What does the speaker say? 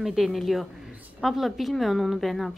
Mi deniliyor? Abla bilmiyorum onu ben abla.